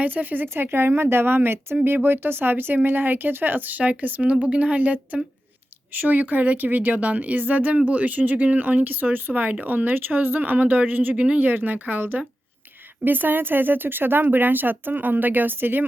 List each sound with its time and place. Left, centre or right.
0.0 s speech: right
0.4 s a woman's voice: right
11.1 s speech: right
11.4 s speech: right